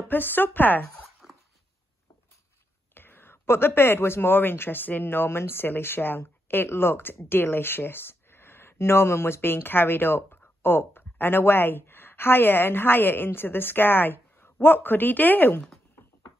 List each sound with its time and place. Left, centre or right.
0.1 s speech: left
1.2 s dog: centre
2.9 s speech: left